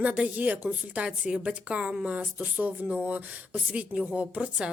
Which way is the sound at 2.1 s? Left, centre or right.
Right.